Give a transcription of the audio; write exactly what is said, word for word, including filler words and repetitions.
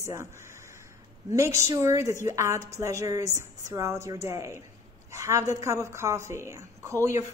Make sure that you add pleasures throughout your day. Have that cup of coffee, call your